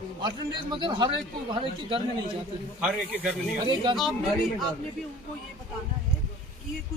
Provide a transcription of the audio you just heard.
Alternate मगर हर एक को, हर एक के घर में नहीं जाते हैं। हर एक के घर में नहीं। हर एक घर। आपने भी उनको ये बताना है कि ये।